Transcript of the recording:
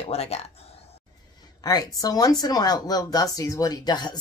What I got. All right, so once in a while, Little Dusty's what he does.